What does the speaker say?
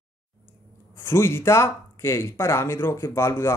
Fluidità, che è il parametro che valuta